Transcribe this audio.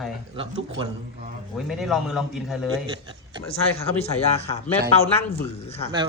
แล้วทุกคน โอ้ยไม่ได้ลองมือลองตีนใครเลย ไม่ใช่ค่ะเขามีฉายาค่ะ แม่เปานั่งหวือค่ะ แม่